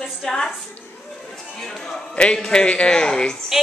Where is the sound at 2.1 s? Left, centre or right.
Centre.